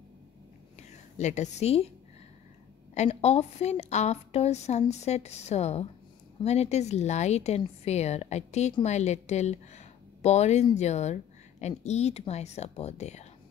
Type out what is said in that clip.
Let us see. And often after sunset, sir, when it is light and fair, I take my little porringer and eat my supper there.